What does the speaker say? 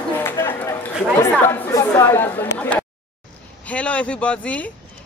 Hello everybody.